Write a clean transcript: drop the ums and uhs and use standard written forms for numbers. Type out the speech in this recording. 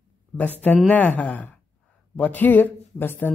بستناها. But here.